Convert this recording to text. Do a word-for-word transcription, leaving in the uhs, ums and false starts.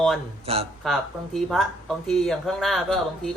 ญ ครับ ครับบางทีพระบางทีอย่างข้างหน้าก็บางที